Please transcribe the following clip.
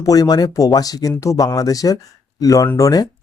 পরিমাণে প্রবাসী কিন্তু বাংলাদেশের লন্ডনে।